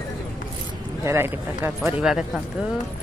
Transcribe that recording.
Variety ପ୍ରକାର ପରିବା ଦେଖନ୍ତୁ।